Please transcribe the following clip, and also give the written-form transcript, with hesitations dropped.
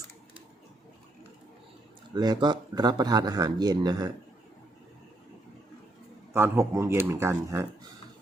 แล้วก็รับประทานอาหารเย็นนะฮะ ตอน6 โมงเย็นเหมือนกันฮะ